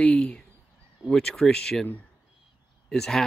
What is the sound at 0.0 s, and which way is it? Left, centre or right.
Speech, left.